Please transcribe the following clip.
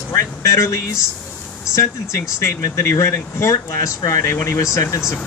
Brett Betterly's sentencing statement that he read in court last Friday when he was sentenced to